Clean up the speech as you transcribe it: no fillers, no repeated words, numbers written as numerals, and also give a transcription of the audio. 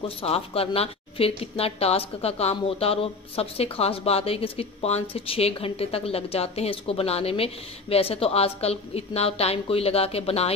को साफ करना फिर कितना टास्क का काम होता है। और वो सबसे खास बात है कि इसकी 5 से 6 घंटे तक लग जाते हैं इसको बनाने में। वैसे तो आजकल इतना टाइम कोई लगा के बना।